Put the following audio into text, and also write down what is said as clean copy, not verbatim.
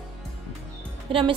फिर हम।